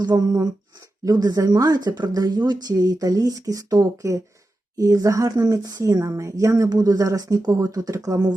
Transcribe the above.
Вам, люди займаються, продають італійські стоки і за гарними цінами. Я не буду зараз нікого тут рекламувати.